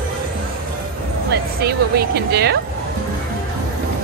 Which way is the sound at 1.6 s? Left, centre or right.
Right.